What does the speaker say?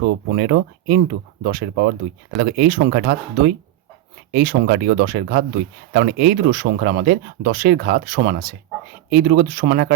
15 into 10-এর পাওয়ার 2। তাহলে দেখো এই সংখ্যাটি ঘাত 2, এই সংখ্যাটিও 10-এর ঘাত 2, তার মানে এই দুটো সংখ্যার আমাদের 10-এর ঘাত সমান আছে। এই দুটো সমান আকার।